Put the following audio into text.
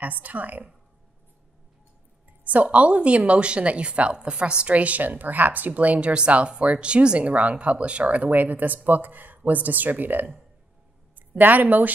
as time. So all of the emotion that you felt, the frustration, perhaps you blamed yourself for choosing the wrong publisher or the way that this book was distributed, that emotion